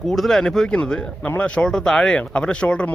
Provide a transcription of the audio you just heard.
കൂടുതൽ അനുഭവിക്കുന്നത് നമ്മളെ ഷോൾഡർ താഴെയാണ്. അവരുടെ ഷോൾഡർ.